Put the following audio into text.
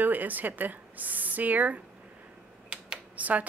Is hit the sear, saute.